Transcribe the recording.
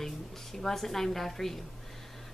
She wasn't named after you.